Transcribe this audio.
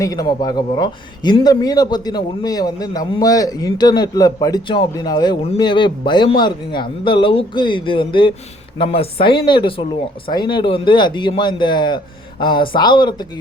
இன்றைக்கி நம்ம பார்க்க போகிறோம். இந்த மீனை பற்றின உண்மையை வந்து நம்ம இன்டர்நெட்டில் படித்தோம் அப்படின்னாவே உண்மையாகவே பயமாக இருக்குங்க. அந்த அளவுக்கு இது வந்து நம்ம சைனைடு சொல்லுவோம். சைனைடு வந்து அதிகமாக இந்த சாவரத்துக்கு.